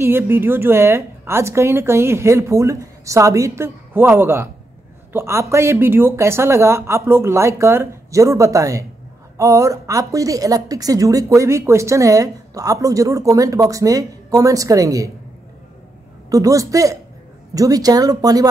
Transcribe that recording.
ये वीडियो जो है आज कहीं ना कहीं हेल्पफुल साबित हुआ होगा। तो आपका ये वीडियो कैसा लगा आप लोग लाइक कर ज़रूर बताएं, और आपको यदि इलेक्ट्रिक से जुड़े कोई भी क्वेश्चन है तो आप लोग ज़रूर कमेंट बॉक्स में कमेंट्स करेंगे। तो दोस्त जो भी चैनल पहली बार।